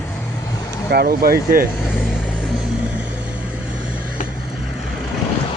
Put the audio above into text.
કાળુભાઈ છે.